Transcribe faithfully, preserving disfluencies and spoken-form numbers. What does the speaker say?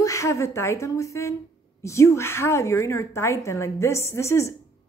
You have a titan within. You have your inner titan. Like this, this is